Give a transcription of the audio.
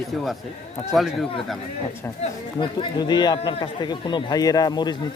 নিচেও আছে, কোয়ালিটির উপরে দাম আছে। আচ্ছা, নতুন যদি আপনার কাছ থেকে কোনো ভাইয়েরা মরিচ নিতে